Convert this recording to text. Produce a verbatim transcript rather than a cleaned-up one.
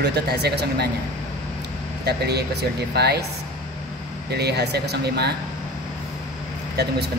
Bluetooth H C nol lima nya. Kita pilih choose your device, pilih H C nol lima. Kita tunggu sebentar.